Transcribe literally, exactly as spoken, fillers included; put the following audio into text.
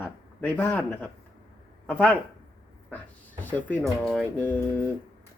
ในบ้านนะครับ เอาฟัง อ่ะเซลฟี่หน่อยหนึ่ง